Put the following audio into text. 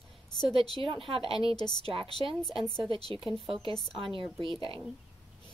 so that you don't have any distractions and so that you can focus on your breathing.